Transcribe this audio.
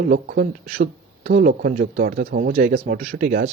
শুদ্ধ লক্ষণযুক্ত অর্থাৎ হোমোজাইগাস মটরশুঁটি গাছ।